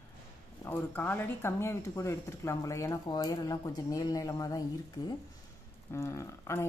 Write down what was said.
ஒரு காலடி கம்மியாக விட்டு கூட எடுத்துருக்கலாம் போல். ஏன்னா ஒயரெல்லாம் கொஞ்சம் நீள நீளமாக தான் இருக்குது. ஆனால்.